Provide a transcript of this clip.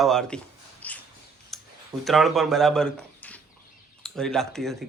આરતી. ઉત્તરાયણ પણ બરાબર કરી લાગતી નથી.